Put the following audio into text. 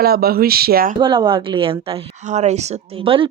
ಭವಿಷ್ಯ ಉಜ್ವಲವಾಗಲಿ ಅಂತ ಹಾರೈಸುತ್ತೇನೆ. ಬಲ್ಬ್.